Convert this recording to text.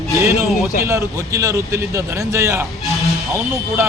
ಏನು ವಕೀಲ ವೃತ್ತಿಲಿದ್ದ ಧನಂಜಯ ಅವನು ಕೂಡ.